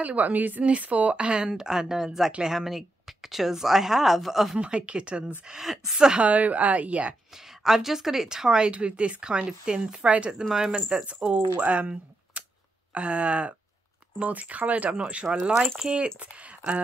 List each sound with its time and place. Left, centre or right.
0.0 s a woman's voice: right; by 4.6 s centre
4.6 s a woman's voice: right
5.5 s speech: centre
5.9 s a woman's voice: centre
6.2 s a woman's voice: right
7.6 s speech: centre
8.7 s a woman's voice: right
10.0 s a woman's voice: right
10.5 s a woman's voice: centre
11.6 s a woman's voice: right
12.4 s camera: right
12.9 s a woman's voice: right
16.2 s speech: right